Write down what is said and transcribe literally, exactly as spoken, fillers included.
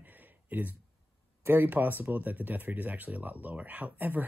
It is very possible that the death rate is actually a lot lower. However,